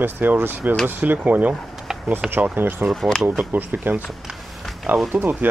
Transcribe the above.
Место я уже себе засиликонил. Но сначала, конечно же, положил вот такую штукенцию. А вот тут вот я